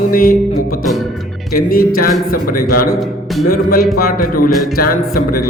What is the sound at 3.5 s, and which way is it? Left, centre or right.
Speech, left.